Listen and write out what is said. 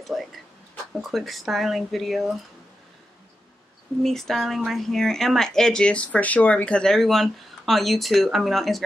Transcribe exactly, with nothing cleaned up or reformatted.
Like a quick styling video. Me styling my hair and my edges for sure, because everyone on YouTube, I mean on Instagram,